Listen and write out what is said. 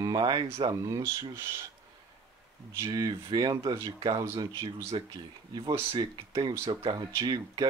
Mais anúncios de vendas de carros antigos aqui. E você que tem o seu carro antigo, quer